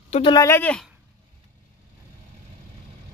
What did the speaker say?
तू तो ला ले जे।